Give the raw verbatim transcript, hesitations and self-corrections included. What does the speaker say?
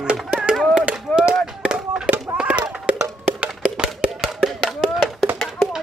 Good, good.